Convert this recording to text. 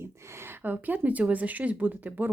В п'ятницю ви за щось будете боротися.